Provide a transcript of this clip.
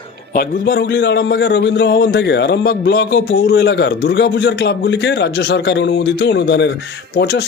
আজ বুধবার হুগলির আরামবাগের রবীন্দ্র ভবন থেকে আরামবাগ ব্লক ও পৌর এলাকার দুর্গাপূজার ক্লাবগুলিকে রাজ্য সরকার অনুমোদিত অনুদানের 50